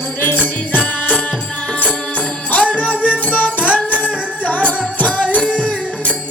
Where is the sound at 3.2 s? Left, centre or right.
Left.